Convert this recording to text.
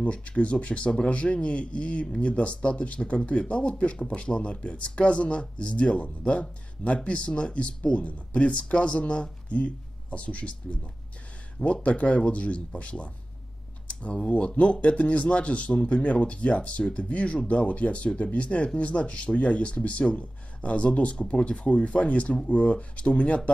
Немножечко из общих соображений и недостаточно конкретно. А вот пешка пошла на 5. Сказано, сделано, да? Написано, исполнено. Предсказано и осуществлено. Вот такая вот жизнь пошла. Вот. Но это не значит, что, например, вот я все это вижу, да, вот я все это объясняю. Это не значит, что я, если бы сел за доску против Хоу Ифань, если что у меня